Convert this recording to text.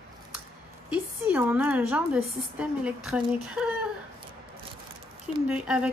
Ici, on a un genre de système électronique. Avec